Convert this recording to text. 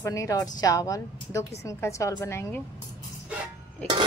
पनीर और चावल, दो किस्म का चावल बनाएंगे। एक।